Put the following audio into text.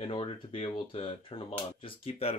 in order to be able to turn them on. Just keep that in